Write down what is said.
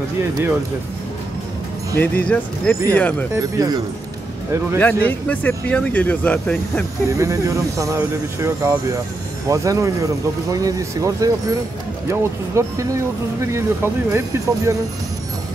Diye diye öleceğiz. Ne diyeceğiz? Hep bir yanı. Hep bir yanı. Ya ne hikmetse hep bir yanı geliyor zaten yani. Yemin ediyorum sana öyle bir şey yok abi ya. Bazen oynuyorum 9-17 sigorta yapıyorum. Ya 34 geliyor ya 31 geliyor, kalıyor. Hep bir top yanı.